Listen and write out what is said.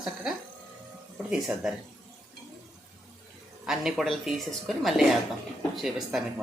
చక్కగా ఇప్పుడు తీసేద్దాం. అన్నీ కూడా తీసేసుకొని మళ్ళీ వేద్దాం, చూపిస్తాను మీకు.